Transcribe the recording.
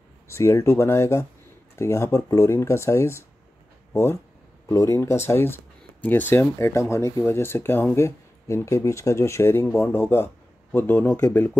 Cl2 बनाएगा। तो यहाँ पर क्लोरीन का साइज़ और क्लोरीन का साइज़ ये सेम एटम होने की वजह से क्या होंगे, इनके बीच का जो शेयरिंग बॉन्ड होगा वो दोनों के बिल्कुल।